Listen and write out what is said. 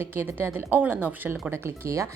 Click ചെയ്തിട്ട് അതിൽ all എന്ന ഓപ്ഷനിൽ കൂടെ ക്ലിക്ക് ചെയ്യുക.